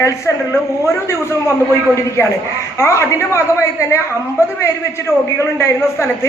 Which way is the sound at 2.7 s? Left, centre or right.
Left.